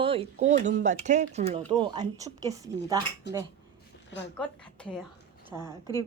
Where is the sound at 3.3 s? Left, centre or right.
Left.